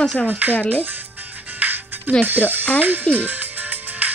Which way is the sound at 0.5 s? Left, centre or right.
Left.